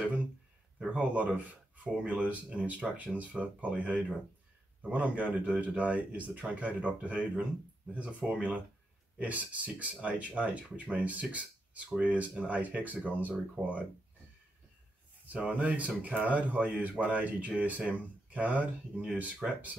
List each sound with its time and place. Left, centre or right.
0.7 s speech: right
15.2 s speech: right